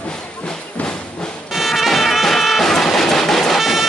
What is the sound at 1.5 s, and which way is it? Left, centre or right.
Music, centre.